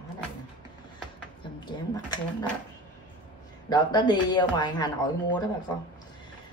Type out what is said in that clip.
Ở đây nè, trong chén bắt khén đó. Đợt đó đi ngoài Hà Nội mua đó bà con.